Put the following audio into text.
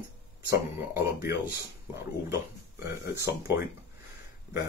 Some of my other beers that are older at some point.